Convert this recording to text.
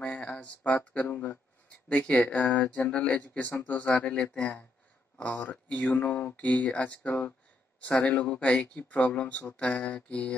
मैं आज बात करूंगा। देखिए, जनरल एजुकेशन तो सारे लेते हैं और you know कि आजकल सारे लोगों का एक ही प्रॉब्लम्स होता है कि।